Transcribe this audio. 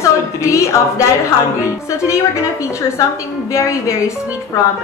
Episode 3 of Dead Hungry. So today we're gonna feature something very, very sweet from